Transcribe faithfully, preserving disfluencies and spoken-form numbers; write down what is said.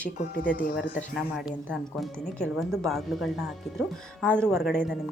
ಕೊಟ್ಟಿದೆ ದೇವರ ದರ್ಶನ ಮಾಡಿ ಅಂತ ಅನ್ಕೊತೀನಿ. ಕೆಲವೊಂದು ಬಾಗಿಲುಗಳನ್ನ ಹಾಕಿದ್ರು, ಆದರೂ ಹೊರಗಡೆಯಿಂದ ನಿಮ್ಗೆ.